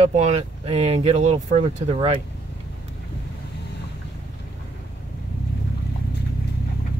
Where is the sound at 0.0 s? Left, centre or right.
Right.